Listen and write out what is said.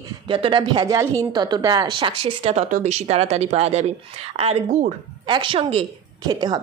যতটা ভেজালহীন ততটা সাকসেসটা তত বেশি তাড়াতাড়ি পাওয়া যাবে। আর গুড় একসঙ্গে খেতে হবে।